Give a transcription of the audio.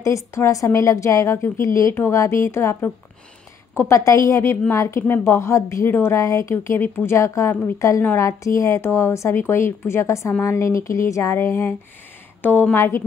तो थोड़ा समय लग जाएगा क्योंकि लेट होगा अभी। तो आप लोग को पता ही है अभी मार्केट में बहुत भीड़ हो रहा है, क्योंकि अभी पूजा का कल नवरात्रि है तो सभी कोई पूजा का सामान लेने के लिए जा रहे हैं। तो मार्केट।